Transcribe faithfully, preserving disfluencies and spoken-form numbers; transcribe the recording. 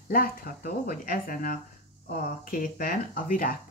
Látható, hogy ezen a, a képen a virág.